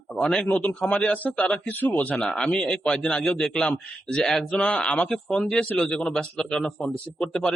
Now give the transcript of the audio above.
অনেক নতুন খামারি আছে, তারা কিছু বোঝে না। আমি এই কয়েকদিন আগেও দেখলাম যে একজনা আমাকে ফোন দিয়েছিল, যে কোনো ব্যস্ততার কারণে ফোন রিসিভ করতে পারে।